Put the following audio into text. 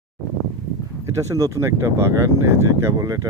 এটা হচ্ছে নতুন একটা বাগান, এই যে কেবল এটা।